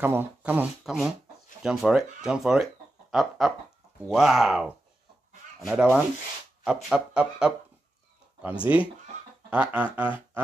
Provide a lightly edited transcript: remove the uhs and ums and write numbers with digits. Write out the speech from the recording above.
Come on, come on, come on. Jump for it, jump for it. Up, up. Wow. Another one. Up, up, up, up. Pamzi. Ah, ah, ah.